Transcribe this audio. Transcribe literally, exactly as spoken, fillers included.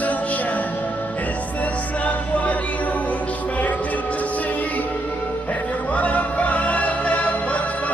Sunshine, is this not what you expected to see? If you wanna find out what's